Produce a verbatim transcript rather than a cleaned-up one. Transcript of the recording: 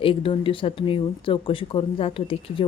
एक दोन दिवसातून येऊन चौकशी करून जात होते की.